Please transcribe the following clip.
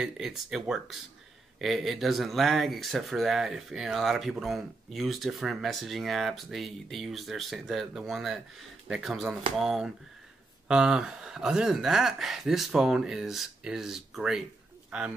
It works. It doesn't lag except for that. If you know, a lot of people don't use different messaging apps, they use the one that comes on the phone. Other than that, this phone is great.